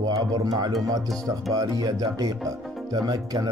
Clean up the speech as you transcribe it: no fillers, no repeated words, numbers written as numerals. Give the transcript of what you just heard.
وعبر معلومات استخبارية دقيقة تمكن.